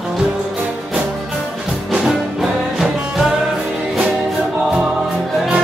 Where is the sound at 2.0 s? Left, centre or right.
Centre.